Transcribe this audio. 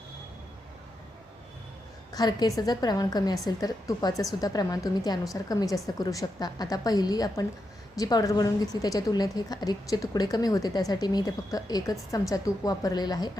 खारकेचं जर प्रमाण कमी असेल तर तुपाचंसुद्धा प्रमाण तुम्ही त्यानुसार कमी जास्त करू शकता. आता पहिली आपण जी पावडर बनवून घेतली त्याच्या तुलनेत हे खारीकचे तुकडे कमी होते, त्यासाठी मी इथे फक्त एकच चमचा तूप वापरलेलं आहे.